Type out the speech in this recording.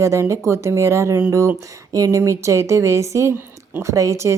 కదండి, కొత్తిమీర, 2 ఎండుమిర్చి అయితే వేసి ఫ్రై చేసి.